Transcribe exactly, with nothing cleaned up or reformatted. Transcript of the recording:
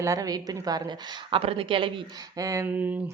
எல்லாரும் வெயிட் பண்ணி பாருங்கள். அப்புறம் இந்த கிழவி.